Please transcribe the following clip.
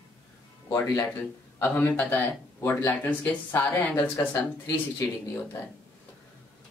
Quadrilateral. अब हमें पता है क्वाड्रिलेटरल्स के सारे एंगल्स का सम 360 डिग्री होता है।